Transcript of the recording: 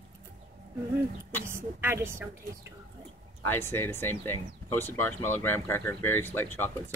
I just don't taste chocolate. I say the same thing. Toasted marshmallow graham cracker, very slight chocolate.